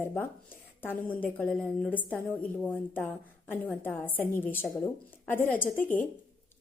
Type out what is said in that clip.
ತಾನು ಮುಂದೆ ಕೊಳಲನ್ನು ನುಡಿಸ್ತಾನೋ ಇಲ್ವೋ ಅಂತ ಅನ್ನುವಂಥ ಸನ್ನಿವೇಶಗಳು, ಅದರ ಜೊತೆಗೆ.